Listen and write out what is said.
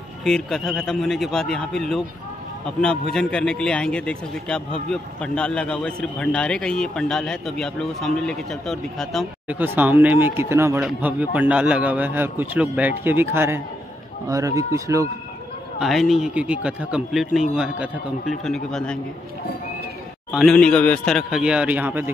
फिर कथा ख़त्म होने के बाद यहाँ पे लोग अपना भोजन करने के लिए आएंगे। देख सकते हो क्या भव्य पंडाल लगा हुआ है, सिर्फ भंडारे का ही ये पंडाल है। तो अभी आप लोगों को सामने लेके चलता हूँ और दिखाता हूँ। देखो सामने में कितना बड़ा भव्य पंडाल लगा हुआ है और कुछ लोग बैठ के भी खा रहे हैं और अभी कुछ लोग आए नहीं है क्योंकि कथा कंप्लीट नहीं हुआ है। कथा कंप्लीट होने के बाद आएंगे। पानी वानी का व्यवस्था रखा गया और यहाँ पे।